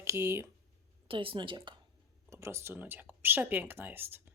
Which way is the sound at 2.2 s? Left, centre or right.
Right.